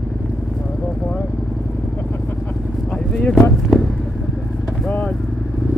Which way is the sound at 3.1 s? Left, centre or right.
Centre.